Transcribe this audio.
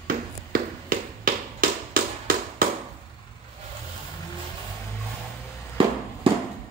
(no speech)